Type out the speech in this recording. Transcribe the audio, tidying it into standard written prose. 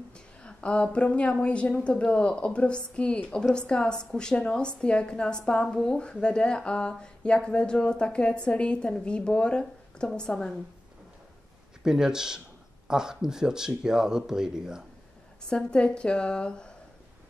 A pro mě a moji ženu to byl obrovská zkušenost, jak nás Pán Bůh vede a jak vedl také celý ten výbor k tomu samému. Ich bin jetzt 48 Jahre Prediger. Jsem teď